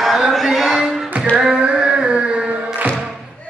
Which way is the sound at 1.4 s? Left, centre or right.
Centre.